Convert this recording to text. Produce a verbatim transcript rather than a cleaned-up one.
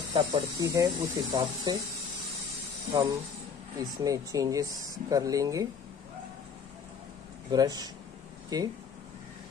पड़ती है उस हिसाब से हम इसमें चेंजेस कर लेंगे ब्रश के।